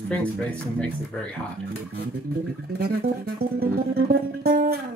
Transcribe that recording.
String spacing makes it very hot.